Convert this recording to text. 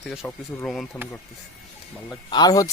থেকে সবকিছু রোমন্থন করতেছি, ভালো লাগছে। আর হচ্ছে।